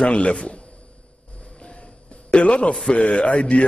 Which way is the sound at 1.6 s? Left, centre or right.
Left.